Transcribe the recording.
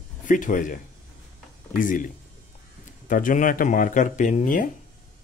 Fit হয়ে যায় easily. তার জন্য একটা মার্কার পেন নিয়ে।